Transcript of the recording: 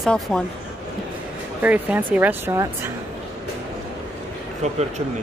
Myself one. Very fancy restaurants. Copper chimney.